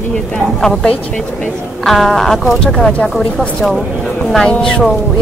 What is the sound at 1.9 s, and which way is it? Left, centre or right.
Speech, centre.